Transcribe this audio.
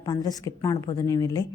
ಅಂದರೆ ಸ್ಕಿಪ್ ಮಾಡ್ಬೋದು ನೀವಿಲ್ಲಿ.